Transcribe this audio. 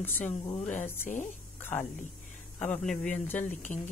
से अंगूर, ऐसे खाली। अब अपने व्यंजन लिखेंगे।